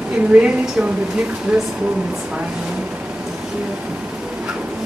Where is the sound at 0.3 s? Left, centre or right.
Centre.